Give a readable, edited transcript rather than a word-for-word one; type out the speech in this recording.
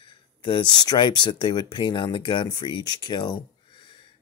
The stripes that they would paint on the gun for each kill.